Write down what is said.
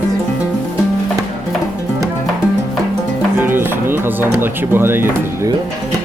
Görüyorsunuz, kazandaki bu hale getiriliyor.